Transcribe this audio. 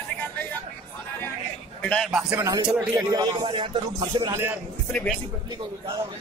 बेटा यार बाहर से बना ले। चलो ठीक है, एक बार यार तो रुक, बाहर से बना ले यार, इतनी भीड़ पब्लिक हो।